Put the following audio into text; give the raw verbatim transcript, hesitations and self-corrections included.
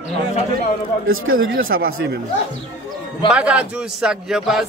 Expliquez-nous qui ça passe même. Pas ka di sak jan.